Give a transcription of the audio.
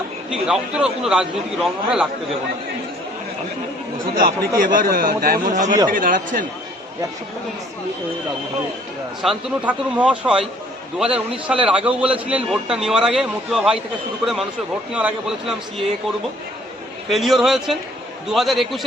ঠিক রক্তেরও কোনো রাজনৈতিক রং আমরা লাগতে দেবো না। আপনি কি এবার ডায়মন্ড হারবার থেকে দাঁড়াচ্ছেন? শান্তনু ঠাকুর মহাশয় 2019 সালের আগেও বলেছিলেন, ভোটটা নেওয়ার আগে মতুয়া ভাই থেকে শুরু করে মানুষের ভোট নেওয়ার আগে বলেছিলাম সিএএ করব, ফেলিওর হয়েছেন। 2021-এ।